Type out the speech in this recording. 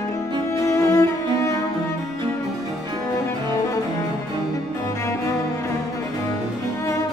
(no speech)